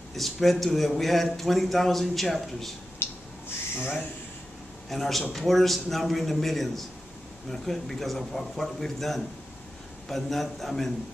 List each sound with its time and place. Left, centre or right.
0.1 s a man's voice: centre
3.0 s a sound: left
4.8 s a man's voice: centre